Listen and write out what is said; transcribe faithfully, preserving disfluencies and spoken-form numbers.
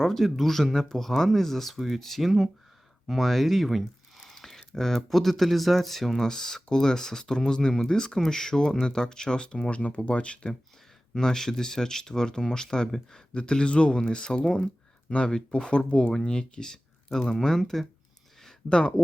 Дуже непоганий за свою ціну має рівень. Е, По деталізації у нас колеса з тормозними дисками, що не так часто можна побачити на шістдесят четвертому масштабі. Деталізований салон, навіть пофарбовані якісь елементи. Да,